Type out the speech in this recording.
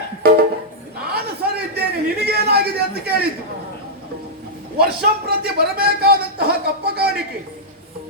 ನಾನು ಸರಿ ಇದ್ದೇನೆ, ನಿನಗೇನಾಗಿದೆ ಅಂತ ಕೇಳಿದ್ದು. ವರ್ಷ ಪ್ರತಿ ಬರಬೇಕಾದಂತಹ ಕಪ್ಪ ಕಾಣಿಕೆ.